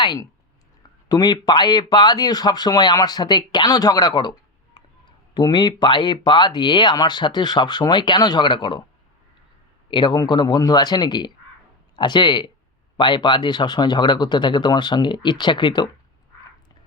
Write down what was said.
9, তুমি পায়ে পা দিয়ে সবসময় আমার সাথে কেন ঝগড়া করো? তুমি পায়ে পা দিয়ে আমার সাথে সবসময় কেন ঝগড়া করো? এরকম কোনো বন্ধু আছে নাকি? আছে? পায়ে পা দিয়ে সবসময় ঝগড়া করতে থাকে তোমার সঙ্গে ইচ্ছাকৃত।